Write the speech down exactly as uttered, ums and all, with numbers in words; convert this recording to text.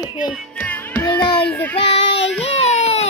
Hello, goodbye. Yeah.